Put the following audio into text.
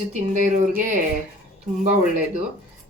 ತಿನ್ನದೇ ಇರೋರಿಗೆ ತುಂಬ ಒಳ್ಳೆಯದು.